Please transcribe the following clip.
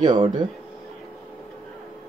Gör du?